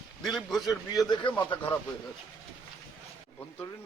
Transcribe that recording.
দিলীপ ঘোষের বিয়ে দেখে মাথা খারাপ হয়ে গেছে। অভ্যন্তরীণ।